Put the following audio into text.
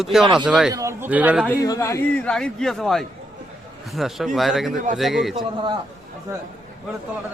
দুধ কেমন আছে ভাই দুইবারে? রাগি কি আছে ভাই? দর্শক ভাইরা কিন্তু রেগে গেছে। আচ্ছা, ওটা তলাটা।